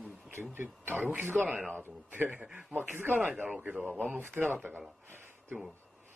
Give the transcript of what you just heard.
全然誰も気づかないなと思って。まあ気づかないだろうけど、あんま振ってなかったから。でも、